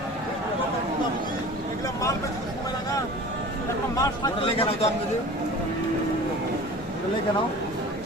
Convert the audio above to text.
লেখে নাও তো, আমি লেখে নাও।